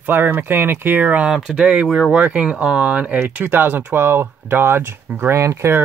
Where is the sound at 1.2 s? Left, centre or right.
Centre; by 5.9 s right.